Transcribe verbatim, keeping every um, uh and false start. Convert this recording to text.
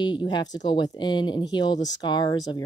You have to go within and heal the scars of your